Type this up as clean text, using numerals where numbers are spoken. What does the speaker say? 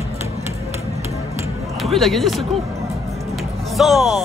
Combien il a gagné ce con? 100.